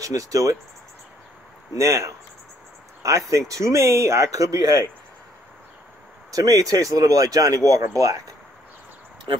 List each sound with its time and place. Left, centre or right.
0.0 s speech: right
1.7 s speech: right
6.3 s speech: right